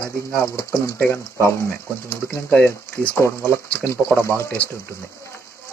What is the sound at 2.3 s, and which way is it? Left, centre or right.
Speech, left.